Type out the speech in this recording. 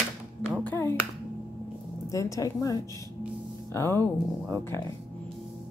Okay. Didn't take much. Oh, okay.